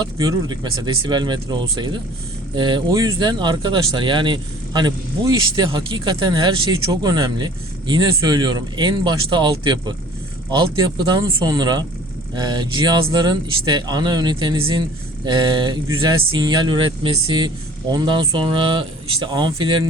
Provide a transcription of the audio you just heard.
Görürdük mesela desibel metre olsaydı. O yüzden arkadaşlar, yani hani bu işte hakikaten her şey çok önemli. Yine söylüyorum, en başta altyapı. Altyapıdan sonra cihazların işte ana ünitenizin güzel sinyal üretmesi, ondan sonra işte amfilerin.